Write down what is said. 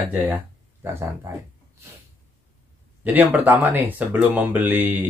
Aja ya, kita santai. Jadi yang pertama nih, sebelum membeli